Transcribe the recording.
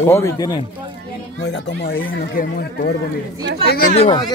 COVID tienen. Oiga, como dije, no queremos estorbo, mire. ¿Quién dijo?